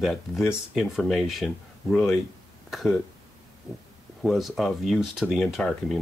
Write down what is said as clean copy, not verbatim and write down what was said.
That this information really was of use to the entire community.